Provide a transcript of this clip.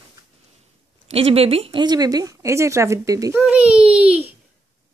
এই যে বেবি, এই যে বেবি, এই যে রাভিদ বেবি।